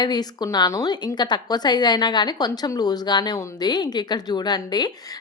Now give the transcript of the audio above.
తీసుకున్నాను. ఇంకా తక్కువ సైజ్ అయినా గానీ కొంచెం లూజ్గానే ఉంది. ఇంక ఇక్కడ చూడండి.